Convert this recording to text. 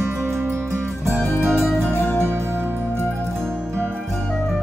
(no speech)